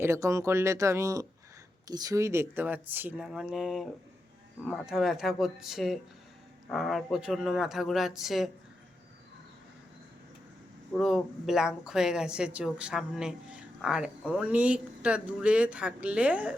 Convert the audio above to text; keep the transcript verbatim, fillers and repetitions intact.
এরকম করলে তো আমি কিছুই দেখতে পাচ্ছি না, মানে মাথা ব্যথা করছে আর প্রচণ্ড মাথা ঘোরাচ্ছে, পুরো ব্ল্যাঙ্ক হয়ে গেছে চোখ সামনে। আর অনেকটা দূরে থাকলে।